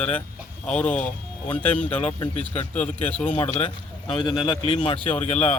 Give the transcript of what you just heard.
ಅವರು one time development fees ಕಟ್ಟು ಅದಕ್ಕೆ ಶುರು ಮಾಡಿದ್ರೆ ನಾವು ಇದನ್ನೆಲ್ಲ ಕ್ಲೀನ್ ಮಾಡಿಸಿ ಅವರಿಗೆಲ್ಲ.